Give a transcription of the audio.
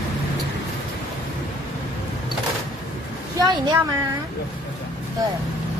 需要饮料吗？对。